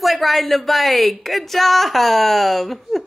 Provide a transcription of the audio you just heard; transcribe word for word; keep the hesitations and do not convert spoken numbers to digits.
Like riding a bike. Good job.